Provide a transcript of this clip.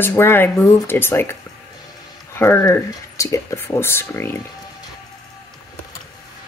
Where I moved, it's like harder to get the full screen.